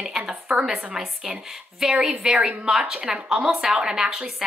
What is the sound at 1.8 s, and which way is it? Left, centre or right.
A woman's voice, centre.